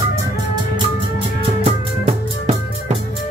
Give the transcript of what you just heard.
(no speech)